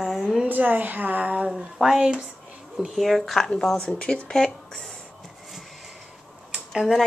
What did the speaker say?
And I have wipes in here, cotton balls and toothpicks. And then I